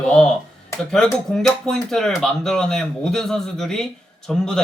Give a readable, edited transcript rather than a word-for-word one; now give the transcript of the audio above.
그러니까 결국 공격 포인트를 만들어낸 모든 선수들이 전부 다.